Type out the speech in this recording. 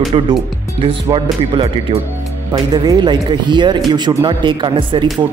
To do. This is what the people attitude. By the way, like here you should not take unnecessary photos.